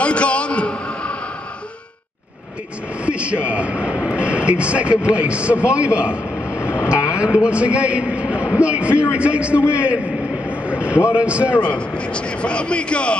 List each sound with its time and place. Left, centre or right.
0.0 s a sound: left
3.1 s vehicle: right
6.8 s a man's voice: right
10.7 s vehicle: right
11.1 s a man's voice: right
11.9 s speech: left